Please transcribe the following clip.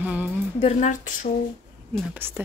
Бернард Шоу. Да, поставь.